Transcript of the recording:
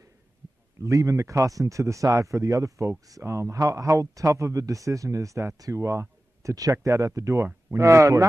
Leaving the cussing to the side for the other folks. How tough of a decision is that to check that at the door when you're recording?